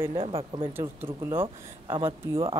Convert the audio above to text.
না বা কমেন্টের উত্তরগুলো আমার প্রিয়।